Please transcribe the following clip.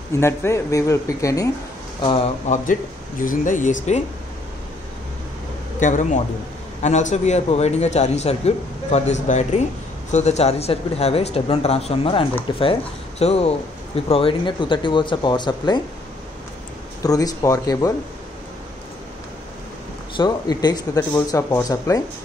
In that way we will pick any object using the ESP camera module. And also we are providing a charging circuit for this battery. So the charging circuit have a step down transformer and rectifier. So we providing a 230 volts of power supply through this power cable. So it takes 230 volts of power supply.